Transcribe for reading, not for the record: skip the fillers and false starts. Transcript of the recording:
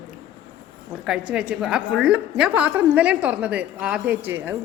കഴിച്ച് കഴിച്ചപ്പോൾ ആ ഫുള്ള് ഞാൻ പാത്രം ഇന്നലെയാണ് തുറന്നത് ആദ്യമായിട്ട്. അത്.